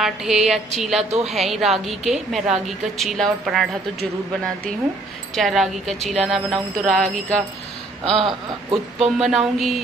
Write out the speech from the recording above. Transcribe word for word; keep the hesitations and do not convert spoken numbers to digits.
पराठे या चीला तो है ही रागी के। मैं रागी का चीला और पराठा तो ज़रूर बनाती हूँ। चाहे रागी का चीला ना बनाऊँ तो रागी का उत्पम बनाऊँगी।